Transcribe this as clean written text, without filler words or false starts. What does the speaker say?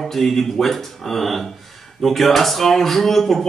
et des brouettes. Hein. Donc, elle sera en jeu pour le